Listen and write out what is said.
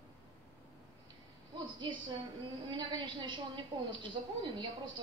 Вот здесь у меня, конечно, еще он не полностью заполнен, я просто